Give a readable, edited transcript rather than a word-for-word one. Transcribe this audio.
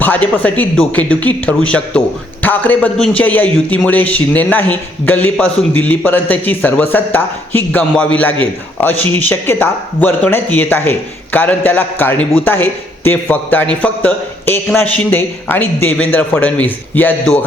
भाजपसाठी डोकेदुखी ठरू शकतो. ठाकरे बंधूंच्या या युतीमुळे शिंदेंनाही गल्लीपासून दिल्लीपर्यंतची सर्व सत्ता ही गमवावी लागेल, अशी ही शक्यता वर्तवण्यात येत आहे. कारण त्याला कारणीभूत आहे ते फक्त आणि फक्त एकनाथ शिंदे आणि देवेंद्र फडणवीस या दोघां.